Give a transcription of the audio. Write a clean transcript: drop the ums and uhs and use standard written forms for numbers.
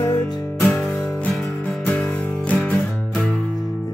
(no speech)